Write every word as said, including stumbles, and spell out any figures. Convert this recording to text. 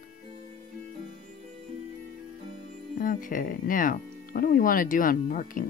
Okay, now, what do we want to do on marking